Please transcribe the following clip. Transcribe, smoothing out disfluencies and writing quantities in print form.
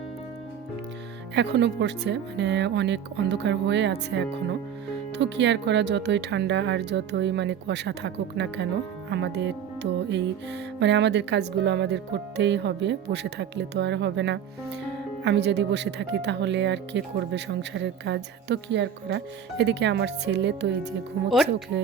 এখনও পড়ছে, মানে অনেক অন্ধকার হয়ে আছে এখনও। তো কি আর করা, যতই ঠান্ডা আর যতই মানে কুয়াশা থাকুক না কেন, আমাদের তো এই মানে আমাদের কাজগুলো আমাদের করতেই হবে, বসে থাকলে তো আর হবে না। আমি যদি বসে থাকি তাহলে আর কে করবে সংসারের কাজ, তো কি আর করা। এদিকে আমার ছেলে তো এই যে ঘুমোচ্ছে, ওকে।